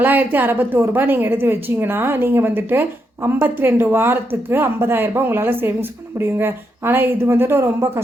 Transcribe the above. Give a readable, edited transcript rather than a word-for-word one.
961 ரூபாய் நீங்கள் எடுத்து வச்சிங்கன்னா நீங்கள் வந்துட்டு 52 வாரத்துக்கு 50,000 ரூபாய் உங்களால் சேவிங்ஸ் பண்ண முடியுங்க. ஆனால் இது வந்துட்டு ரொம்ப.